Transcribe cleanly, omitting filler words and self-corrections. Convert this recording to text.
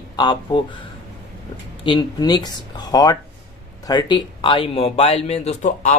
आप Infinix Hot 30i mobile में। दोस्तों।